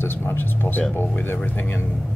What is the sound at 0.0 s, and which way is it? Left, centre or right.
Speech, left.